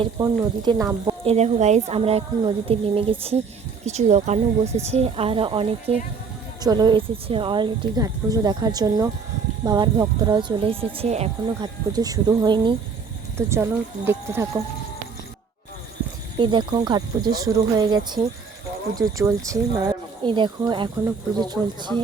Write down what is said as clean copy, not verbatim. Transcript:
এরপর নদীতে নামবো। এ দেখো গাইস, আমরা এখন নদীতে নেমে গেছি। কিছু দোকানও বসেছে আর অনেকে চলে এসেছে অলরেডি ঘাট পুজো দেখার জন্য। বাবার ভক্তরাও চলে এসেছে। এখনও ঘাট পুজো শুরু হয়নি, তো চলো দেখতে থাকো। এই দেখো ঘাট পুজো শুরু হয়ে গেছে, পুজো চলছে। এই দেখো এখনো পুজো চলছে।